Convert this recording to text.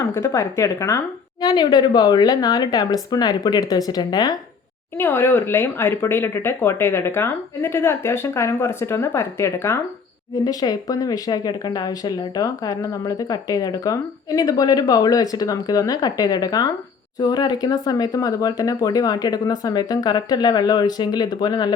നമുക്കിത് പരത്തിയെടുക്കണം. ഞാനിവിടെ ഒരു ബൗളിൽ 4 ടേബിൾ സ്പൂൺ അരിപ്പൊടി എടുത്ത് വെച്ചിട്ടുണ്ട്. ഇനി ഓരോ ഉരുളയും അരിപ്പൊടിയിലിട്ടിട്ട് കോട്ട് ചെയ്തെടുക്കാം. എന്നിട്ടിത് അത്യാവശ്യം കനം കുറച്ചിട്ടൊന്ന് പരത്തിയെടുക്കാം. ഇതിന്റെ ഷേപ്പ് ഒന്നും വിഷയമാക്കി എടുക്കേണ്ട ആവശ്യമില്ല കേട്ടോ, കാരണം നമ്മളിത് കട്ട് ചെയ്തെടുക്കും. ഇനി ഇതുപോലെ ഒരു ബൗൾ വെച്ചിട്ട് നമുക്കിതൊന്ന് കട്ട് ചെയ്തെടുക്കാം. ചോറ് അരയ്ക്കുന്ന സമയത്തും അതുപോലെ തന്നെ പൊടി വാട്ടിയെടുക്കുന്ന സമയത്തും കറക്റ്റല്ല വെള്ളം ഒഴിച്ചെങ്കിൽ ഇതുപോലെ നല്ല